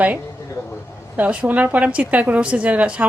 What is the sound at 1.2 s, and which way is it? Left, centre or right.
A woman's voice, right.